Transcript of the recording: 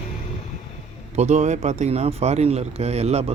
பொதுவாகவே பார்த்தீங்கன்னா ஃபாரினில் இருக்க எல்லா பஸ்